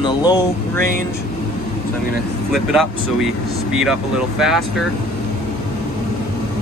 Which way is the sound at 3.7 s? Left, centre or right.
Centre.